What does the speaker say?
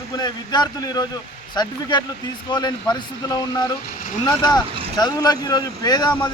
చదువుకునే విద్యార్థులు ఈరోజు సర్టిఫికేట్లు తీసుకోలేని పరిస్థితిలో ఉన్నారు. ఉన్నత చదువులకు ఈరోజు పేద